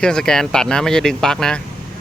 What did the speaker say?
เครื่องสแกนตัดนะ ไม่ใช่ดึงปลั๊กนะ